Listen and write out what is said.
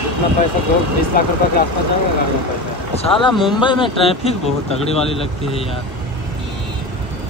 इतना पैसा 20 लाख रुपए के आसपास जाएगा गाड़ी में पैसा। साला मुंबई में ट्रैफिक बहुत तगड़ी वाली लगती है यार।